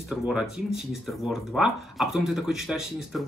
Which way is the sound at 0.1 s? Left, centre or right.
Centre.